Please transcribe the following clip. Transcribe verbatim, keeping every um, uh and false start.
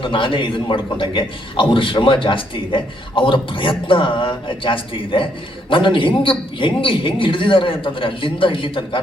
ನಾನೇ ಇದನ್ನ ಮಾಡ್ಕೊಂಡಂಗೆ. ಅವರ ಶ್ರಮ ಜಾಸ್ತಿ ಇದೆ, ಅವರ ಪ್ರಯತ್ನ ಜಾಸ್ತಿ ಇದೆ. ನನ್ನನ್ನು ಹೆಂಗೆ ಹೆಂಗೆ ಹೆಂಗೆ ಹಿಡಿದಿದ್ದಾರೆ ಅಂತಂದರೆ, ಅಲ್ಲಿಂದ ಇಲ್ಲಿ ತನಕ.